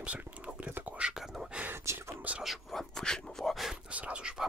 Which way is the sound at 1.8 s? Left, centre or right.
Right.